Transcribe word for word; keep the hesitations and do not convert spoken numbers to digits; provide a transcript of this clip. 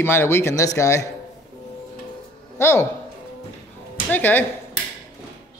Might have weakened this guy. Oh. Okay.